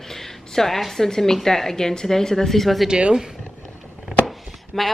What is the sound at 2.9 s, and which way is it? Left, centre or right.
Speech, right.